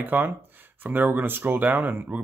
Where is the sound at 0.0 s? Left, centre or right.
Right.